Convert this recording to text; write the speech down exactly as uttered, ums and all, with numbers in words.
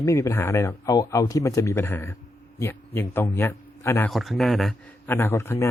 ไม่มีปัญหาอะไรหรอกเอาเอาที่มันจะมีปัญหา เนี่ยอย่างตรงเนี้ย อนาคตข้างหน้านะ อนาคตข้างหน้า